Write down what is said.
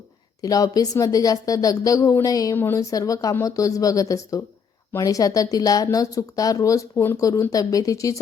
तिला ऑफिसमध्ये जास्त दगदग होऊ नये म्हणून सर्व कामं तोच बघत असतो. मनीषा तर तिला न चुकता रोज फोन करून तब्येतीची.